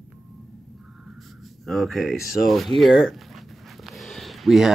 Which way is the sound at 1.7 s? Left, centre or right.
Centre.